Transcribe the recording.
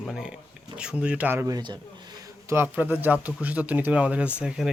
মানে সৌন্দর্যটা আরও বেড়ে যাবে। তো আপনাদের যত খুশি তত নিতে পারেন আমাদের কাছে এখানে।